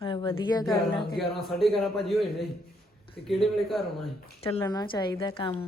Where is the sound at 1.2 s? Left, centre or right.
Centre.